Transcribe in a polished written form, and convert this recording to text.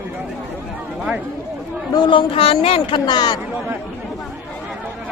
ดูโรงทานแน่นขนาด